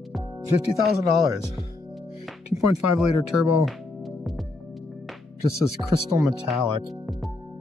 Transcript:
$50,000. 2.5 liter turbo. Just says crystal metallic.